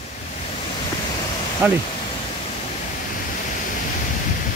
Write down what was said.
Allez.